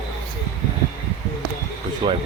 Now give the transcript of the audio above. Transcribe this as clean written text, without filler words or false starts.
ผู้ช่วย